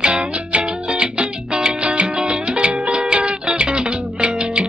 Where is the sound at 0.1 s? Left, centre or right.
Right.